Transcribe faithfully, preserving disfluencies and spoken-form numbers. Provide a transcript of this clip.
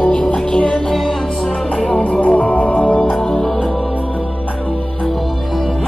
Yeah, we can't answer no more.